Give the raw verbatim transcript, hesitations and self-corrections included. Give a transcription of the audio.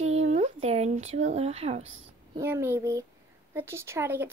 You move there into a little house. Yeah, maybe. Let's just try to get